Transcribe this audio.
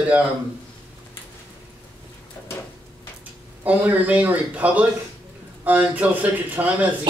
Only remain a republic until such a time as the